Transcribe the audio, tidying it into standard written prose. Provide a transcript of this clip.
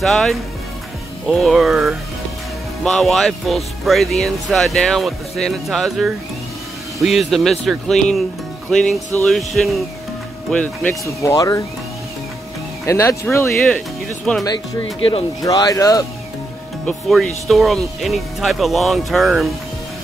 Inside, or my wife will spray the inside down with the sanitizer. We use the Mr. Clean cleaning solution mixed with water. And that's really it. You just want to make sure you get them dried up before you store them any type of long term.